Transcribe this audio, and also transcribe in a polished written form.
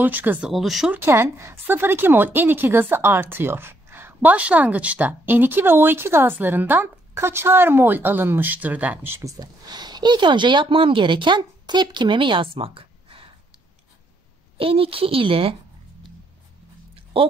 O3 gazı oluşurken 0,2 mol N2 gazı artıyor. Başlangıçta N2 ve O2 gazlarından kaçar mol alınmıştır denmiş bize. İlk önce yapmam gereken tepkimemi yazmak. N2 ile